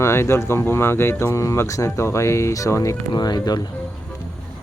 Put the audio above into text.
Mga idol, kung bumagay itong mags na ito kay Sonic, mga idol.